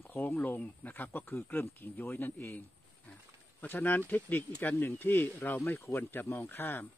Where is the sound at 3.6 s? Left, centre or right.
Left.